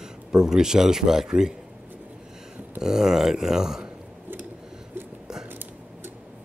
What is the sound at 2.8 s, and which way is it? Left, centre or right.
Speech, centre.